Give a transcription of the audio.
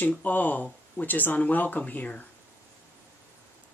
All which is unwelcome here.